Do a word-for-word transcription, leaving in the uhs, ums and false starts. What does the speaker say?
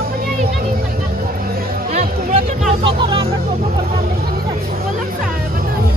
হ্যাঁ, তোমরা তো টোটো করো, আমরা টোটো করবো, আমরা এখানে।